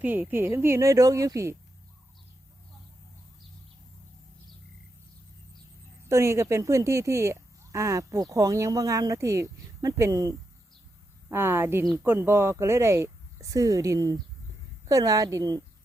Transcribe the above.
พี่พี่ทั้งพี่น้อยดกอยู่พี่ ตัวนี้ก็เป็นพื้นที่ที่ ปลูกของยังบ่งามเนาะที่มันเป็น ดินก้นบ่อก็เลยได้ซื้อดิน เคลื่อนว่าดิน